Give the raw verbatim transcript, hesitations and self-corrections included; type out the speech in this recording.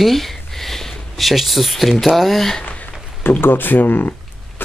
шест часа сутринта е. Подготвям.